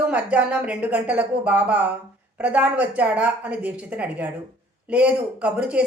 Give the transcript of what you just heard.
మధ్యాహ్నం 2 గంటలకు బాబా ప్రధాన్ వచ్చాడా అని దీక్షిత్ని అడిగాడు. లేదు, కబురు.